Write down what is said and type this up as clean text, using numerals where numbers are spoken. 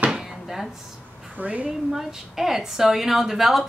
And that's pretty much it. So, you know, develop